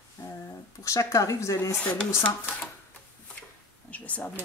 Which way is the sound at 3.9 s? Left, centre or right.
Left.